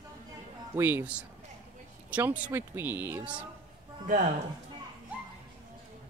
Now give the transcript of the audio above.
Weaves. Jumps with weaves. Go.